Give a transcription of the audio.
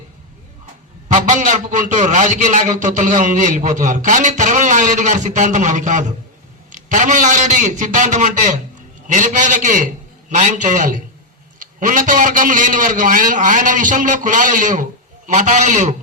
పబ్బం గడుపుకుంటూ రాజకీయ నాయకుల తొత్తులుగా ఉంది వెళ్ళిపోతున్నారు. కానీ తరిమెల నాగిరెడ్డి గారి సిద్ధాంతం అది కాదు. తరిమెల నాగిరెడ్డి సిద్ధాంతం అంటే నిరుపేదకి న్యాయం చేయాలి, ఉన్నత వర్గం లేని వర్గం. ఆయన విషయంలో కులాలు లేవు, మతాలు లేవు.